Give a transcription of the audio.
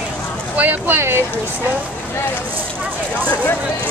Play a play.